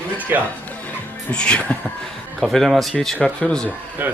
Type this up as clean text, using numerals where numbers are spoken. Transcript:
Üç kağıt. Üç kağıt. Kafede maskeyi çıkartıyoruz ya.